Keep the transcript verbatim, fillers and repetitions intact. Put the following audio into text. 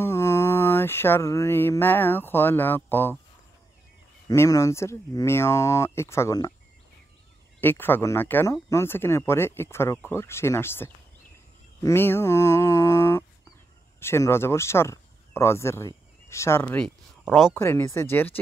শাররি মা খলাক। মিম নুন জের মিয়, ইকফা গুন্না, ইকফা গুন্না কেন? নুন সেকেন্ডের পরে ইকফার অক্ষর শিন আসছে। মিয় শিন রজবর শর, রজের রি, শাররি, র অক্ষরের নিচে জের।